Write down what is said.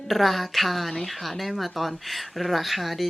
ราคานะคะ ได้มาตอนราคาดี